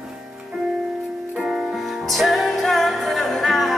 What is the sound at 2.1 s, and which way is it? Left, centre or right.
Music, centre.